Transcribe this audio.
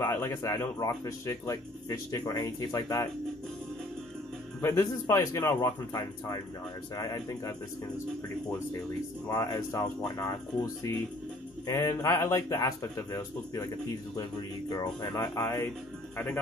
But like I said, I don't rock Fishstick, like Fishstick or any case like that. But this is probably a skin I'll rock from time to time, to be honest. I think that this skin is pretty cool to say the least. A lot of styles, whatnot, cool to see. And I like the aspect of it. It was supposed to be like a pizza delivery girl, and I think